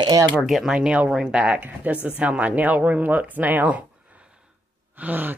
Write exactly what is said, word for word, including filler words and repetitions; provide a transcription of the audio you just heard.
Ever get my nail room back. This is how my nail room looks now. Oh,